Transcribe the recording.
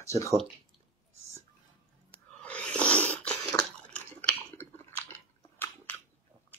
接头。